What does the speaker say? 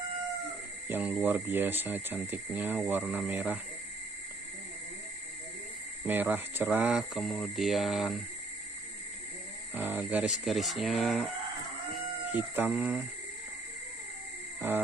Yang luar biasa cantiknya, warna merah, merah cerah, kemudian garis-garisnya hitam.